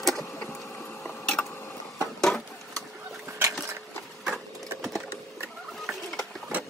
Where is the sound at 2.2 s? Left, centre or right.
Centre.